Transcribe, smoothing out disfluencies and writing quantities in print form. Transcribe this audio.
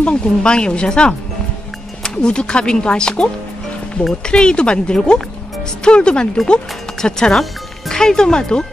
한번 공방에 오셔서 우드카빙도 하시고 뭐 트레이도 만들고 스톨도 만들고 저처럼 칼도마도